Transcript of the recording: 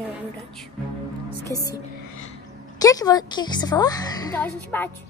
É verdade. Esqueci. O que você falou? Então a gente bate.